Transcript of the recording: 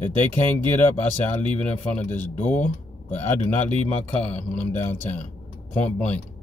If they can't get up, I say I leave it in front of this door, but I do not leave my car when I'm downtown. Point blank.